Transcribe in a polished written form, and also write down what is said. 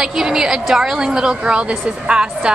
I'd like you to meet a darling little girl. This is Asta.